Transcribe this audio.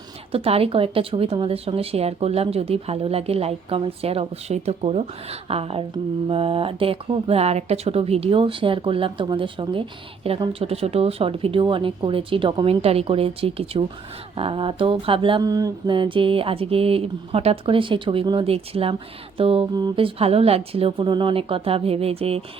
তো তারই কয়েকটা ছবি তোমাদের সঙ্গে শেয়ার করলাম। যদি ভালো লাগে like comment share অবশ্যই তো করো। আর দেখো, আর একটা ছোট ভিডিও শেয়ার করলাম তোমাদের সঙ্গে। এরকম ছোট ছোট শর্ট ভিডিও অনেক করেছি, ডকুমেন্টারি করেছি কিছু। তো ভাবলাম যে আজকে হঠাৎ করে সেই ছবিগুলো দেখছিলাম, তো বেশ ভালো লাগছিল পুরোনো অনেক কথা ভেবে যে।